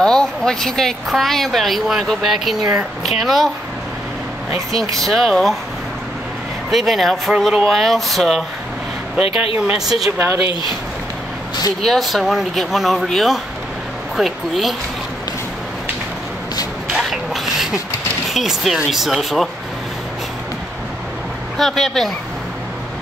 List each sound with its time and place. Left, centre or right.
0.0 s a woman's voice: centre
5.0 s a woman's voice: centre
6.7 s a woman's voice: centre
9.1 s speech: centre
10.1 s a woman's voice: right
11.8 s a woman's voice: centre
16.9 s a sound: centre
18.3 s a woman's voice: centre
21.5 s a woman's voice: centre